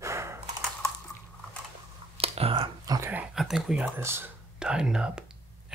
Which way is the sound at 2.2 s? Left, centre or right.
Right.